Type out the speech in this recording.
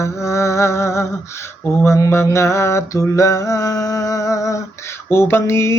O ang mga tula upang.